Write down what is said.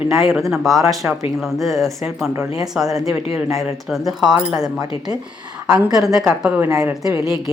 விநாயகர் வந்து நம்ம ஆரா ஷாப்பிங்கில் வந்து சேல் பண்ணுறோம் இல்லையா? ஸோ அதில் வெட்டிவேர் விநாயகர் எடுத்துகிட்டு வந்து ஹாலில் அதை மாட்டிட்டு அங்கேருந்த கற்பக விநாயகர் எடுத்து வெளியே.